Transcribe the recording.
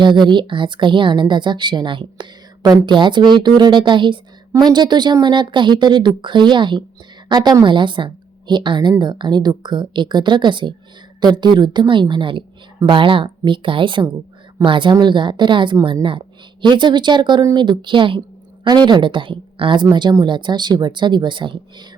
घरी आज काही आनंदाचा क्षण आहे, पण त्याच वेळी तू रडत आहेस, म्हणजे तुझ्या मनात काहीतरी दुःखही आहे. आता मला सांग, हे आनंद आणि दुःख एकत्र कसे? तर ती वृद्ध माई म्हणाली, बाळा, मी काय सांगू, माझा मुलगा तर आज मरणार हेच विचार करून मी दुःखी आहे आणि रडत आहे. आज माझ्या मुलाचा शेवटचा दिवस आहे.